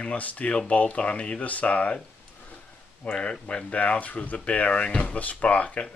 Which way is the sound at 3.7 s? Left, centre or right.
Left.